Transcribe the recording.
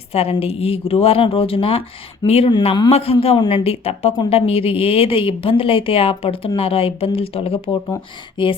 ఇస్తారండి. ఈ గురువారం రోజున మీరు నమ్మకంగా ఉండండి. తప్పకుండా మీరు ఏది ఇబ్బందులు అయితే పడుతున్నారో ఆ ఇబ్బందులు తొలగిపోవటం, ఏ